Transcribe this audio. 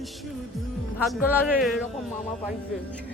ভাগ্য লাগে এরকম মামা পাইছে।